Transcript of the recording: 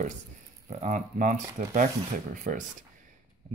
But mount the backing paper first.